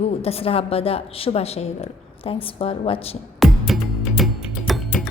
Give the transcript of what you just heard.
Dasara ಹಬ್ಬದ ಶುಭಾಶಯಗಳು. Thanks for watching.